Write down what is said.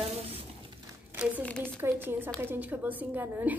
Esses biscoitinhos, só que a gente acabou se enganando e